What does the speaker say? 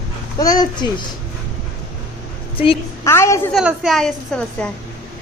কোথায় যাচ্ছিস? আয়, এসে চালাচ্ছে, আয়, এসে চালাচ্ছে, আয়।